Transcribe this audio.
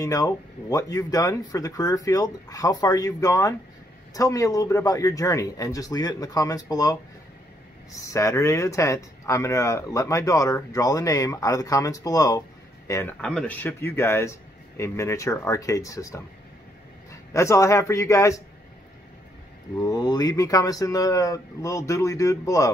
Me know what you've done for the career field, how far you've gone. Tell me a little bit about your journey and just leave it in the comments below. Saturday the 10th, I'm gonna let my daughter draw the name out of the comments below, and I'm gonna ship you guys a miniature arcade system. That's all I have for you guys. Leave me comments in the little doodly dude below.